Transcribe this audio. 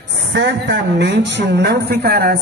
Certamente não ficará.